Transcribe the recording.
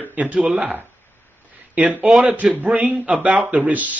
Into a lie. In order to bring about the